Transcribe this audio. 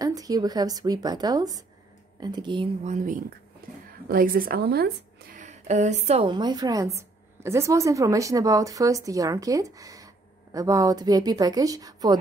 And here we have three petals and again one wing, like these elements. So my friends, this was information about first Yarnkit, about VIP package for